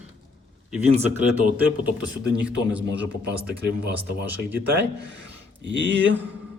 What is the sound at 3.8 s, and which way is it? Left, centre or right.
Speech, right.